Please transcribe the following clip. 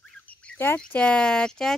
Caca.